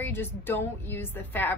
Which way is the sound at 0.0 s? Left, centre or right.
Centre.